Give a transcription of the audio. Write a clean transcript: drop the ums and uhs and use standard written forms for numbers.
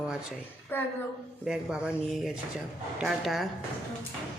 চাই। ব্যাগ বাবা নিয়ে গেছে, যাও, টাটা।